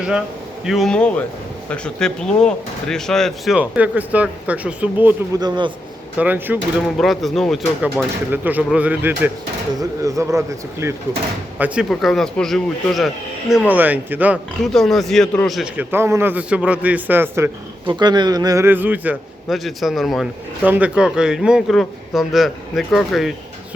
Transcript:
Їжа і умови. Так що тепло рішає все. Якось так. Так що в суботу буде у нас Таранчук, будемо брати знову цього кабанчика для того, щоб розрядити, забрати цю клітку. А ці поки у нас поживуть, теж не маленькі. Да? Тут у нас є трошечки, там у нас ось брати і сестри. Поки не гризуться, значить, все нормально. Там, де какають, мокро, там, де не какають,